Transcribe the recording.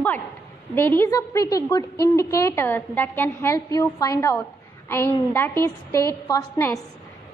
But there is a pretty good indicator that can help you find out, and that is steadfastness.